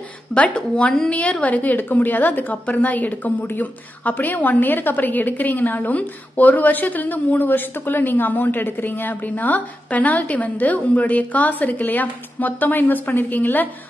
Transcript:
But 1 year வரைக்கும் எடுக்க முடியாது, அதுக்கப்புறம் தான் எடுக்க முடியும். அப்படியே 1 இயருக்கு அப்புறம் எடுக்கிறீங்கனாலும் ஒரு வருஷத்துல இருந்து 3 வருஷத்துக்குள்ள நீங்க அமௌண்ட் எடுக்கிறீங்க அப்படின்னா பெனால்ட்டி வந்து உங்களுடைய காசு இருக்கு இல்லையா, மொத்தமா இன்வெஸ்ட் பண்ணிருக்கீங்கல்ல,